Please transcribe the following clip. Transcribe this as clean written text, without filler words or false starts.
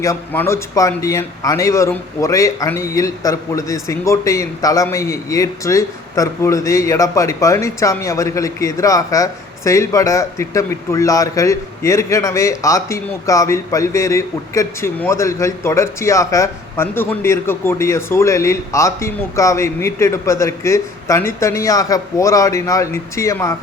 மனோஜ் பாண்டியன் அனைவரும் ஒரே அணியில் தற்பொழுது செங்கோட்டையன் தலைமையை ஏற்று தற்பொழுது எடப்பாடி பழனிசாமி அவர்களுக்கு எதிராக செயல்பட திட்டமிட்டுள்ளார்கள். ஏற்கனவே அதிமுகவில் பல்வேறு உட்கட்சி மோதல்கள் தொடர்ச்சியாக வந்து கொண்டிருக்கக்கூடிய சூழலில் அதிமுகவை மீட்டெடுப்பதற்கு தனித்தனியாக போராடினால் நிச்சயமாக.